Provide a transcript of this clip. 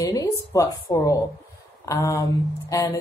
But for all. And